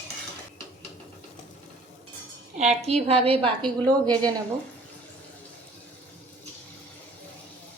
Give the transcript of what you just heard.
একইভাবে বাকিগুলোও ভেজে নেব।